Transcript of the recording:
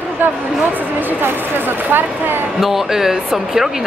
Druga w nocy, to będzie tam wszystko jest otwarte. No, są pierogi.